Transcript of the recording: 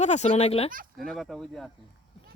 পাতা ছিল না এগুলা? ধনে পাতা ওই যে আছে।